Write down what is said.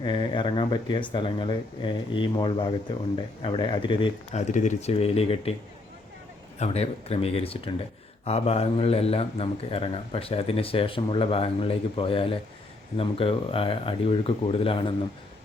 ഇറങ്ങാൻ പറ്റിയ സ്ഥലങ്ങൾ ഈ മോൾ ഭാഗത്ത് ഉണ്ട്. അവിടെ അതിര് തിരിച്ച് വേലി കെട്ടി അവിടെ ക്രമീകരിച്ചിട്ടുണ്ട്. ആ ഭാഗങ്ങളിലെല്ലാം നമുക്ക് ഇറങ്ങാം. പക്ഷേ അതിന് ശേഷമുള്ള ഭാഗങ്ങളിലേക്ക് പോയാൽ നമുക്ക് അടിയൊഴുക്ക് കൂടുതലാണെന്നും.